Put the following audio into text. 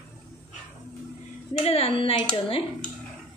എന്നിട്ട് നന്നായിട്ടൊന്ന്